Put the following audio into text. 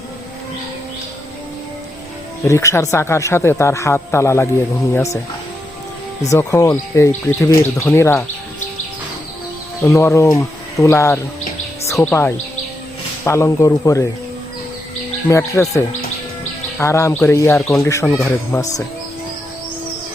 রিক্সার চাকার সাথে তার হাত তালা লাগিয়ে ঘুমিয়ে আছে। যখন এই পৃথিবীর ধনীরা নরম তুলার সোফায়, পালঙ্কর উপরে, ম্যাট্রেসে আরাম করে এয়ার কন্ডিশন ঘরে ঘুমাচ্ছে।